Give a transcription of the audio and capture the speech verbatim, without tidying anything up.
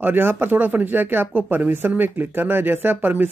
और यहाँ पर थोड़ा सा नीचे जाके आपको परमिशन में क्लिक करना है। जैसे आप परमिशन